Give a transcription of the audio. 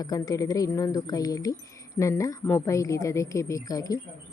ಯಾಕಂತೇಳಿದರೆ ಇನ್ನೊಂದು ಕೈಯಲ್ಲಿ ನನ್ನ ಮೊಬೈಲ್ ಇದೆ, ಅದಕ್ಕೆ ಬೇಕಾಗಿ.